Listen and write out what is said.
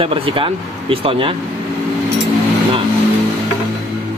Saya bersihkan pistonnya. Nah.